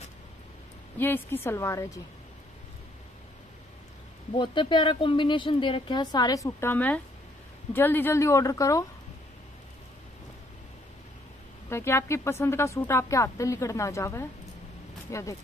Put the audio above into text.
ये इसकी सलवार है जी। बहुत प्यारा कॉम्बिनेशन दे रखा है सारे सूटा में। जल्दी जल्दी ऑर्डर करो ताकि आपकी पसंद का सूट आपके हाथ से लिकड़ ना जावे। या देखो।